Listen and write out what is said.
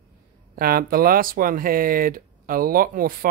The last one had a lot more foam.